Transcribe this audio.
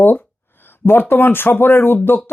বর্তমান সফরের উদ্যোক্তা।